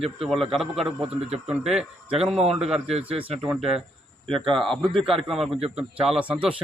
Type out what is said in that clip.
చెప్తూ వాళ్ళ గడప గడప పోతుంటే చెప్తుంటే జగన్మోహన్ రెడ్డి గారు చేసినటువంటి ఈ యొక్క అభివృద్ధి కార్యక్రమాల గురించి చెప్తుంటే చాలా సంతోషం.